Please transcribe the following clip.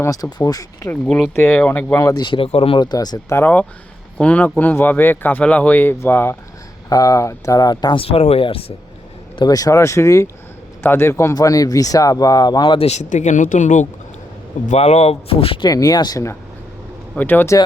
সমস্ত পোস্টগুলোতে অনেক বাংলাদেশিরা কর্মরত আছে, তারাও কোনো না কোনোভাবে কাফেলা হয়ে বা তারা ট্রান্সফার হয়ে আসছে। তবে সরাসরি তাদের কোম্পানির ভিসা বা বাংলাদেশের থেকে নতুন লোক ভালো পোস্টে নিয়ে আসে না। ওইটা হচ্ছে।